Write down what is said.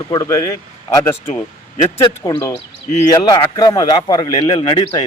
ಕೊಡಬೇಡಿ. ಆದಷ್ಟು ಎಚ್ಚೆತ್ಕೊಂಡು ಈ ಎಲ್ಲ ಅಕ್ರಮ ವ್ಯಾಪಾರಗಳು ಎಲ್ಲೆಲ್ಲಿ ನಡೀತಾ.